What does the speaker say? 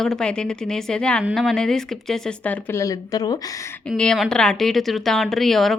ఒకటి పై తిండి తినేసేది, అన్నం అనేది స్కిప్ చేసేస్తారు పిల్లలు ఇద్దరు. ఇంకేమంటారు, అటు ఇటు తిరుగుతూ ఉంటారు. ఎవరో.